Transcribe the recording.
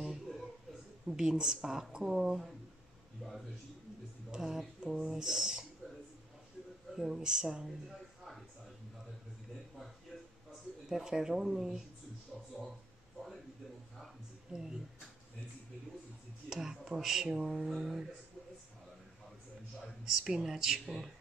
Beans pa ako. Tapos, yung isang pepperoni. Yan. Tapos yung spinach ko.